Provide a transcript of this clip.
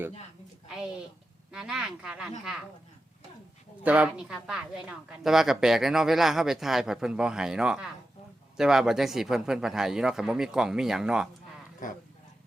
ไอ้นานางค่ะร้านค่ะ แต่ว่า นี่ค่ะป้าเอื้อยน้องกัน แต่ว่าก็แปลกเลยเนาะเวลาเฮาไปถ่ายผัดเพิ่นบ่ให้เนาะ ค่ะ แต่ว่าบัดจังซี่เพิ่นผัดให้อยู่เนาะคันบ่มีกล้องมีหยังเนาะ ค่ะ ครับ